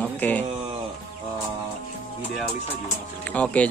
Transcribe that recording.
Oke. Idealis aja. Oke.